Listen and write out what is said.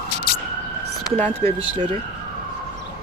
Sukulent bebişleri.